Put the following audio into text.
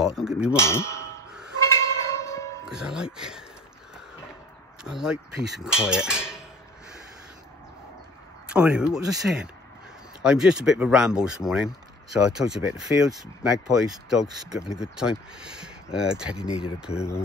Don't get me wrong, because I like peace and quiet. Oh, anyway, what was I saying? I'm just a bit of a ramble this morning. So I talked about the fields, magpies, dogs, having a good time. Teddy needed a poo.